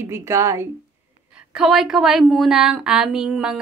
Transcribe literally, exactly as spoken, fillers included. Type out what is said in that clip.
Ibigay. Kaway-kaway muna ang aming mga